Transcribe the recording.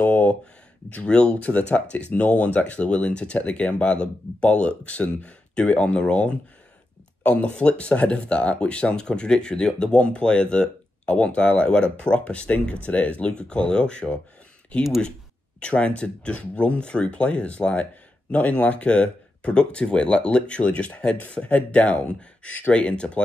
So drilled to the tactics, no one's actually willing to take the game by the bollocks and do it on their own. On the flip side of that, which sounds contradictory, the one player that I want to highlight who had a proper stinker today is Luca Koleosho. He was trying to just run through players, like not in like a productive way, like literally just head down, straight into players.